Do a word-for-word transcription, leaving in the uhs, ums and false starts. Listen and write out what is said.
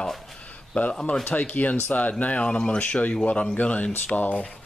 But I'm gonna take you inside now and I'm gonna show you what I'm gonna install.